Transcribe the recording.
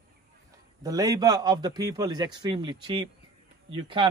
The labor of the people is extremely cheap. You can